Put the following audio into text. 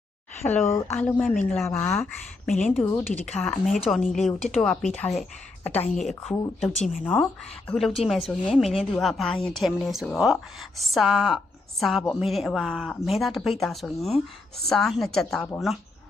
ဟယ်လိုအားလုံးပဲမင်္ဂလာပါ။မေလင်းသူဒီတစ်ခါအမဲကြော်နည်းလေးကို TikTok ကပေးထားတဲ့အတိုင်းလေးအခုလုပ်ကြည့်မယ်နော်အခုလုပ်ကြည့်မယ်ဆိုရင်မေလင်းသူကဘာရင်ထည့်မလဲဆိုတော့စားပေါ့။မေလင်းဟိုအမဲသားတပိတ်တာဆိုရင်စားနှစ်ကျပ်သားပေါ့နော်။